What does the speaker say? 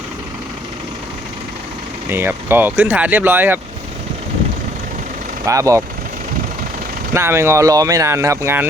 นี่ครับก็ขึ้นถาดเรียบร้อยครับ ป้าบอก หน้าไม่งอรอไม่นานนะครับงาน